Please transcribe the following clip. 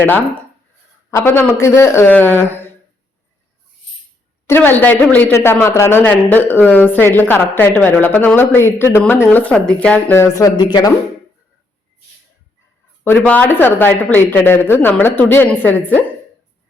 ഇടാം. അപ്പൊ നമുക്കിത് ഇത്തിരി വലുതായിട്ട് പ്ലീറ്റ് ഇട്ടാൽ മാത്രമാണ് രണ്ട് സൈഡിലും കറക്റ്റായിട്ട് വരുള്ളൂ. അപ്പൊ നമ്മൾ പ്ലീറ്റ് ഇടുമ്പോൾ നിങ്ങൾ ശ്രദ്ധിക്കണം, ഒരുപാട് ചെറുതായിട്ട് പ്ലീറ്റ് ഇടരുത്. നമ്മുടെ തുടി അനുസരിച്ച്.